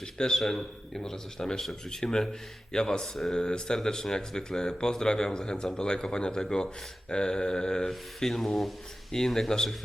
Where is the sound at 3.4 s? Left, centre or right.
Centre.